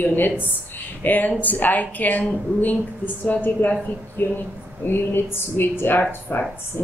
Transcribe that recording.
Units, and I can link the stratigraphic units with artifacts.